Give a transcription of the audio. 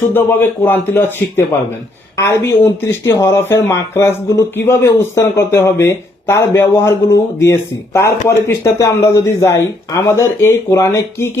শুদ্ধভাবে কোরআন তিলাওয়াত শিখতে পারবেন। আরবি 29টি হরফের মাখরাজগুলো কিভাবে উচ্চারণ করতে হবে তার ব্যবহারগুলো দিয়েছি। তারপরে পৃষ্ঠাতে আমরা যদি যাই, আমাদের এই কোরআনে কি কি